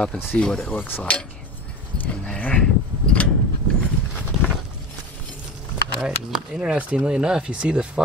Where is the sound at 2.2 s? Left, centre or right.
Centre.